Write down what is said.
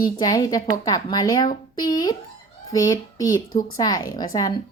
ใจ แต่พอกลับมาแล้วปิดเฟซปิดทุกสายว่าซั่น